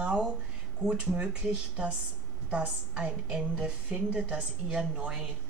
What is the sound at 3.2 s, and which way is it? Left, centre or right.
Speech, centre.